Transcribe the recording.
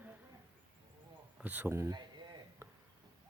พระสงฆ์